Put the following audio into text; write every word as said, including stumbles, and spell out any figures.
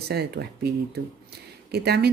De tu espíritu, que también.